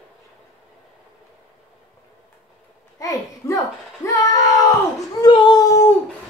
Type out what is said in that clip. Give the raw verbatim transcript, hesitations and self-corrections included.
Hey, no, no, no!